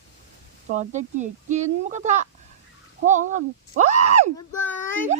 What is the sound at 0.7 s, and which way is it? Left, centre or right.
Speech, centre.